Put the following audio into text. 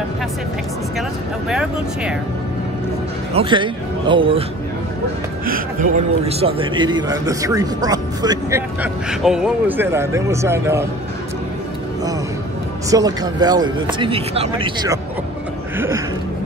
Passive exoskeleton, a wearable chair. Okay. Oh, the one where we saw that idiot on the three-prong thing. Oh, what was that on? That was on Silicon Valley, the TV comedy show.